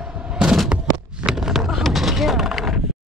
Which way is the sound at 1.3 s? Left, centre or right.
Centre.